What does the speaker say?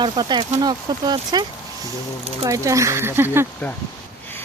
পাতা এখনো অক্ষত আছে। কয়টা? একটা।